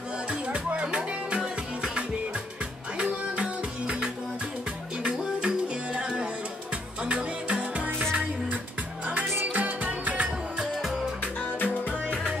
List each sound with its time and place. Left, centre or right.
0.3 s music: right
5.1 s music: centre
9.3 s music: right
9.6 s music: right
11.3 s music: left